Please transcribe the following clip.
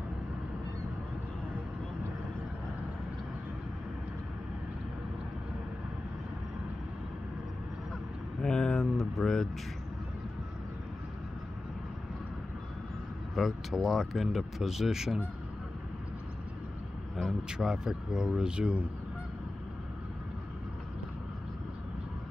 And the bridge about to lock into position, and traffic will resume.